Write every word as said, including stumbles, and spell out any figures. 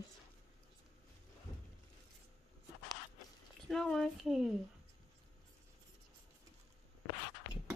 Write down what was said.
It's not working.